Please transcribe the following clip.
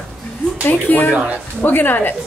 Thank you. We'll get on it. We'll get on it.